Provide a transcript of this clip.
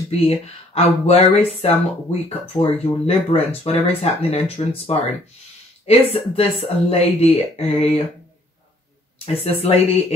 Be a worrisome week for you Librans, whatever is happening and transpiring. Is this lady